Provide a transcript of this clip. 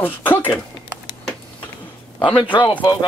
Was cooking. I'm in trouble, folks.